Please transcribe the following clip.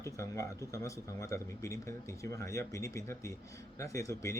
Dukkhaṃ vā adukkhamasukhaṃ vā, tasmiṃpi nibbindati. Jivhāyapi nibbindati, rasesupi